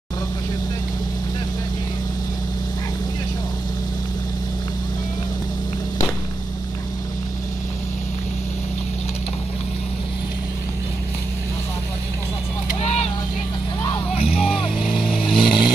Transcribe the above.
Protože teď otevření Buděšov. Na základě pozacvatové parády také.